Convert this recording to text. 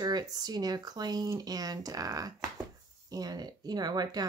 Sure it's, you know, clean and you know, I wipe down.